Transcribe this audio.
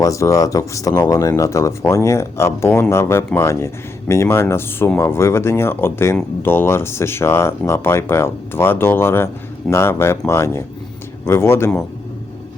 Вас додаток встановлений на телефоні або на WebMoney. Мінімальна сума виведення 1 долар США на PayPal, 2 долари на WebMoney. Виводимо.